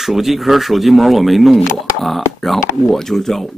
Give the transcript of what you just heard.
手机壳、手机膜我没弄过啊，然后我就叫。